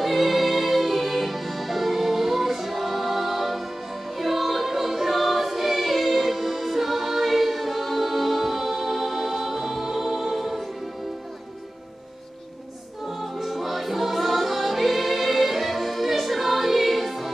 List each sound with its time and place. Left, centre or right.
0.0 s music: centre
13.2 s music: centre